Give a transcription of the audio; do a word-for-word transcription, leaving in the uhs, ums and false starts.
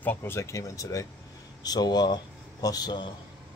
Funkos that came in today. So, uh, plus, uh,